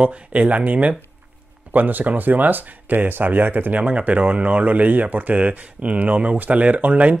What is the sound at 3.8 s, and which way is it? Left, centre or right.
Speech, right.